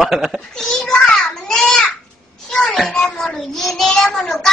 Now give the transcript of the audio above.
ခရီးသွားတာမနေ့ကရှုံနေတယ်မလို့ရေနေတယ်မလို့။